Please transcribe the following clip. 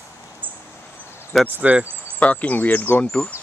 That's the parking we had gone to.